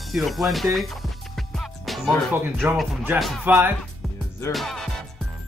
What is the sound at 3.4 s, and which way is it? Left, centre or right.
Speech, right.